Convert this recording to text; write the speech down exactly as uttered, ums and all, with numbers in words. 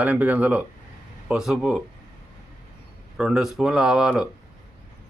తాలింపు గింజలు, పసుపు, రెండు స్పూన్ల ఆవాలు.